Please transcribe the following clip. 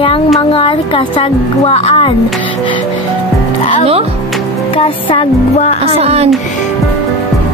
Mga kasagwaan. Ano? Kasagwaan. Asaan?